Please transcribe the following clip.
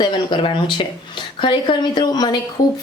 સેવન કરવાનું છે. ખરેખર મિત્રો, મને ખૂબ